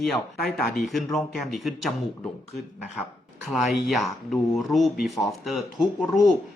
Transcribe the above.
ยว ใต้ตาดีขึ้นร่องแก้มดีขึ้น จมูกโด่งขึ้นนะครับ ใครอยากดูรูป before after ทุกรูป